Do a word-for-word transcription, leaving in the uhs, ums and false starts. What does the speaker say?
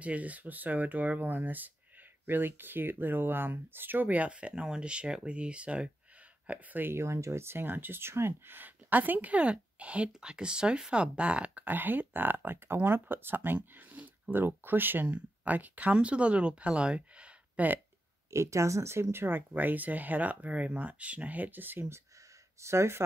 She just was so adorable in this really cute little um, strawberry outfit, and I wanted to share it with you. So hopefully you enjoyed seeing it. I'm just trying. I think her head like is so far back. I hate that. Like I want to put something, a little cushion. Like it comes with a little pillow, but it doesn't seem to like raise her head up very much. And her head just seems so far.